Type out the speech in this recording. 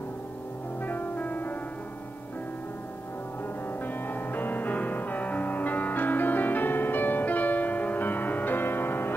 (no speech)